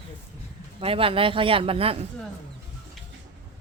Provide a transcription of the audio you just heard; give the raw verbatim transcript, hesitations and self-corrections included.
ไปบ้านใดเขาย่านบ้านนั้น